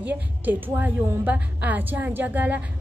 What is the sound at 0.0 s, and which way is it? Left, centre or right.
A woman's voice, right.